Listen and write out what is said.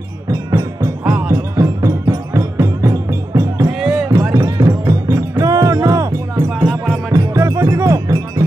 Non, non. Téléphone tigo.